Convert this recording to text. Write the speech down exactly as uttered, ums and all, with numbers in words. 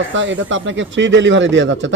এটা তো আপনাকে ফ্রি ডেলিভারি দিয়ে যাচ্ছে।